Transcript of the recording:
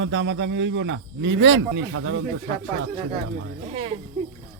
দামাদামি হইব না, নিবেন সাধারণত 700-800 গ্রাম হয়। হ্যাঁ।